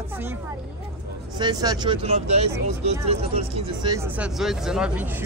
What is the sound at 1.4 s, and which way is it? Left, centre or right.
Speech, centre.